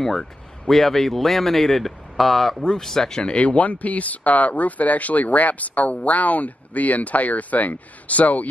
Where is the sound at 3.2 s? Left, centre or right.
Left.